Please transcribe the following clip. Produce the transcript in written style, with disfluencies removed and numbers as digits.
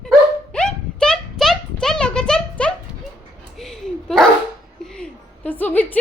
चल चल चल लवकर चल चल. तो सुमितची.